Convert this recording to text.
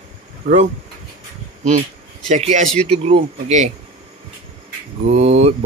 Groom. Syakir ask you to groom. Okay. Good.